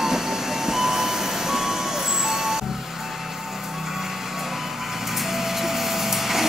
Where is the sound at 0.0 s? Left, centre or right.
Centre.